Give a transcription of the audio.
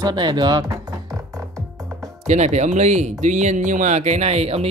Suất này được. Cái này phải âm ly. Tuy nhiên nhưng mà cái này âm ly.